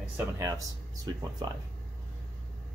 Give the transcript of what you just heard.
7 halves is 3.5.